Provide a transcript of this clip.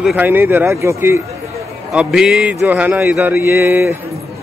दिखाई नहीं दे रहा है क्योंकि अभी जो है ना इधर ये।